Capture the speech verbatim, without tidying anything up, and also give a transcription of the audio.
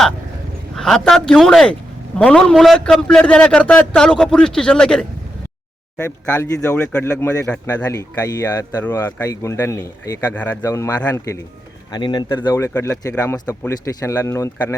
हातात घेऊ नये म्हणून मुलं कंप्लेंट देण्याकरता तालुका पोलीस स्टेशनला गेले. साहेब, काल जी जवळे कडलगमध्ये घटना झाली, काही अ, तरुण, काही गुंडांनी एका घरात जाऊन मारहाण केली आणि नंतर जवळे कडलगचे ग्रामस्थ पोलीस स्टेशनला नोंद करण्यास.